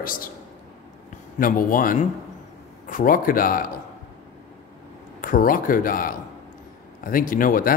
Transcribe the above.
Number 1, crocodile. Crocodile. I think you know what that